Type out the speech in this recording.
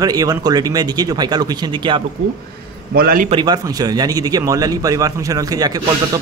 A1 quality में। देखिए जो भाई का लोकेशन देखिए आप लोग को मौलाली परिवार फंक्शन, यानी कि देखिए मौलाली परिवार फंक्शन के जाके कॉल करता हूँ।